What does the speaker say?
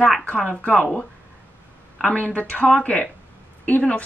That kind of goal, I mean, the target, even of